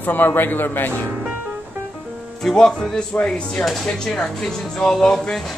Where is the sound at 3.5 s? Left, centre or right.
Centre.